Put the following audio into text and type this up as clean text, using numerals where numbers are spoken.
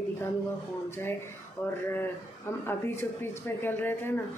दिखा दूंगा कौन सा है। और हम अभी जो पिच पे खेल रहे थे ना।